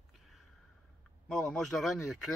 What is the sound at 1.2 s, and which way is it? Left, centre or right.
Speech, centre.